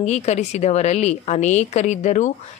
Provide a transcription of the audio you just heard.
ಅಂಗೀಕರಿಸಿದವರಲ್ಲಿ ಅನೇಕರಿದ್ದರೂ.